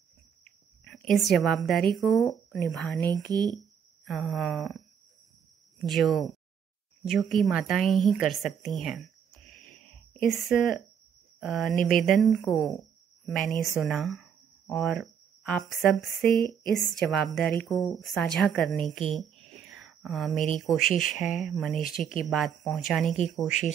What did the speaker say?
इस जवाबदारी को निभाने की जो कि माताएं ही कर सकती हैं। इस निवेदन को मैंने सुना और आप सबसे इस जवाबदारी को साझा करने की मेरी कोशिश है, मनीष जी की बात पहुंचाने की कोशिश।